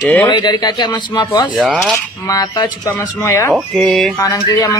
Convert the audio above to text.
Mulai dari kaki aman semua, Bos. Siap. Mata juga aman semua ya. Oke. Kanan kiri aman.